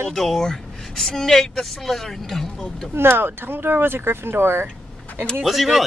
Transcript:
Dumbledore. Snape the Slytherin Dumbledore. No, Dumbledore was a Gryffindor. And he's Was he really?